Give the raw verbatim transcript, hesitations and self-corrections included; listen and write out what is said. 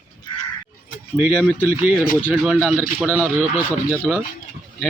Media మిత్రులకి, ఇక్కడికి వచ్చినటువంటి అందరికీ కూడా నా హృదయపూర్వక కృతజ్ఞతలు.